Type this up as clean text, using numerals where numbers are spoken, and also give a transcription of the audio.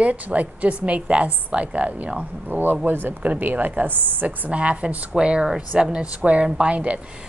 It, like just make this like a, you know, what is it going to be, like a 6.5 inch square or 7-inch square, and bind it.